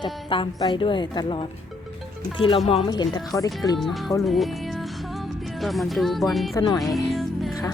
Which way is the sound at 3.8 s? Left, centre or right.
Centre.